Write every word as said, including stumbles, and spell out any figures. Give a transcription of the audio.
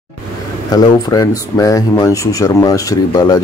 Hello friends, मैं हिमांशु शर्मा श्री बालाजी।